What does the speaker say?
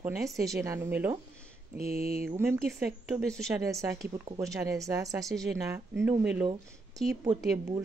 Konnen se Jena Numelo. E ou menm ki fèk tonbe sou chanèl sa, ki potko konn chanèl sa, sa se Jena Numelo ki pote boul.